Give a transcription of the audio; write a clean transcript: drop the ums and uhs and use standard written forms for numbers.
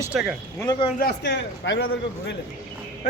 টাকা মনে করেন যে আজকে ভাই ব্রাদারকে ঘুরেলেন।